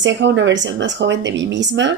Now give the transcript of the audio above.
A una versión más joven de mí misma.